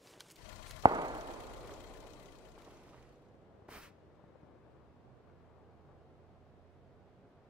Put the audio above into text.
(no speech)